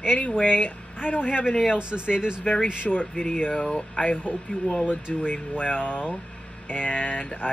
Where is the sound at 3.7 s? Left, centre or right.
Left.